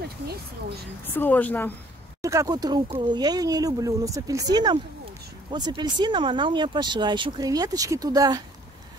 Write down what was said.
К ней сложно. Сложно. Как вот рукколу. Я ее не люблю. Но с апельсином, вот с апельсином она у меня пошла. Еще креветочки туда.